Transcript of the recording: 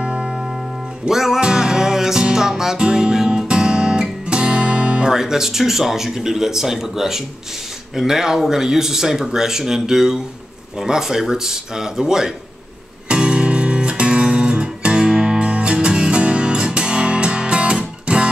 Well, I stopped my dreaming. All right, that's two songs you can do to that same progression. And now we're going to use the same progression and do one of my favorites, The Way.